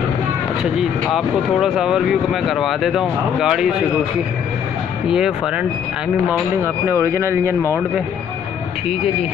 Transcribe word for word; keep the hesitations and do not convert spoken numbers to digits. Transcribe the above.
अच्छा जी, आपको थोड़ा सा ओवरव्यू मैं करवा देता हूँ गाड़ी सुजुकी। ये front I mounting अपने original engine mount पे, ठीक है जी।